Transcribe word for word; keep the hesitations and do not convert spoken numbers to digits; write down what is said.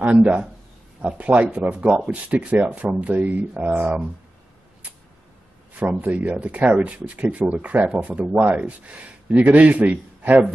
Under a plate that I've got which sticks out from the um, from the, uh, the carriage, which keeps all the crap off of the ways. You could easily have